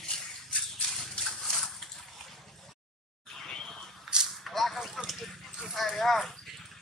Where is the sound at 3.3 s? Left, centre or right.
Centre.